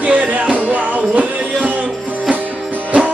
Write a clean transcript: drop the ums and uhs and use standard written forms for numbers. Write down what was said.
Get out while we're young.